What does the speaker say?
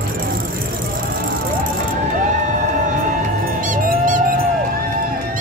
(no speech)